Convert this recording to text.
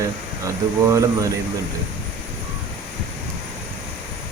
അതുപോലെ നനയുന്നുണ്ട്.